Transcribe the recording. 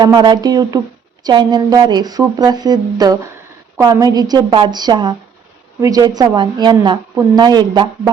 Marathi YouTube चॅनलद्वारे सुप्रसिद्ध कॉमेडीचे बादशहा विजय चव्हाण यांना पुन्हा एकदा.